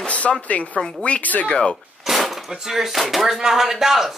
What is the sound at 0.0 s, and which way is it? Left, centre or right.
Speech, left.